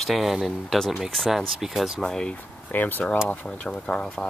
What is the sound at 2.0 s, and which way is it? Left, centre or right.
Speech, centre.